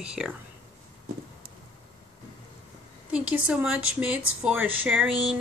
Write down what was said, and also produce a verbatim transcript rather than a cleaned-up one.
Here. Thank you so much, Mitz, for sharing.